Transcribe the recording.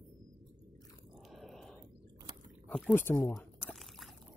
Отпустим его.